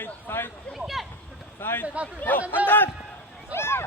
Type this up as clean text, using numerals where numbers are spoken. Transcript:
사이드 사이드. 한 단!